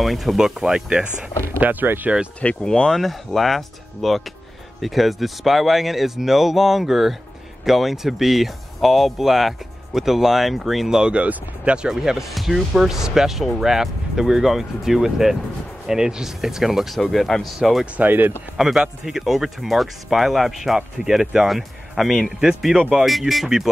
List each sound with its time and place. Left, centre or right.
0.0 s speech: centre
0.4 s speech: centre
1.6 s speech: right
2.1 s speech: centre
2.6 s speech: centre
3.3 s speech: centre
10.9 s speech: centre
11.1 s speech: right
11.9 s speech: centre
18.0 s speech: right
18.6 s speech: centre